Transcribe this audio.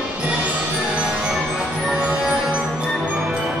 (no speech)